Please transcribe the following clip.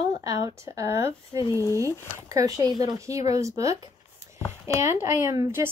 Out of the Crochet Little Heroes book, and I am just